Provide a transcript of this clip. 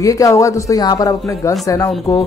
ये क्या होगा दोस्तों, यहाँ पर आप अपने गन्स है ना उनको